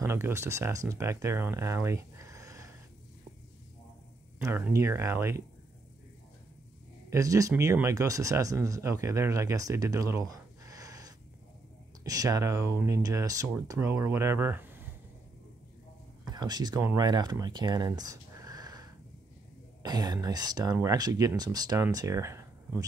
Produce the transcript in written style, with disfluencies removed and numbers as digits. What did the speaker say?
Ton of ghost assassins back there on alley. Or near alley. Is it just me or my ghost assassins? Okay, there's, I guess they did their little shadow ninja sword throw or whatever. Now she's going right after my cannons. And nice stun. We're actually getting some stuns here, which